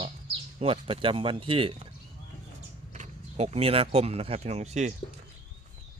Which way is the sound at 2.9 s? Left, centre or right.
Right.